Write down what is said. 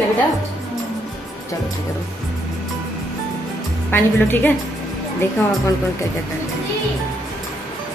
बेटा, चलो ठीक है, पानी पी लो, ठीक है। देखो और कौन कौन क्या क्या कर रहे हैं।